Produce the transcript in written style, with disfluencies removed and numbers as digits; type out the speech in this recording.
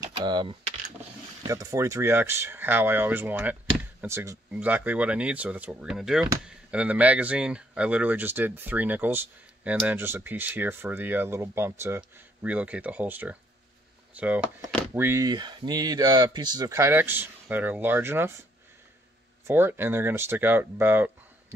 Got the 43X, how I always want it. That's exactly what I need, so that's what we're going to do. And then the magazine, I literally just did 3 nickels, and then just a piece here for the little bump to relocate the holster. So we need pieces of Kydex that are large enough for it, and they're going to stick out about,